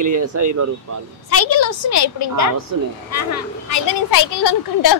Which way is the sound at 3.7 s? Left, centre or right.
Left.